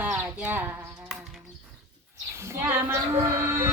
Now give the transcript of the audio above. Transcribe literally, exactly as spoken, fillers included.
อย่า อย่ามา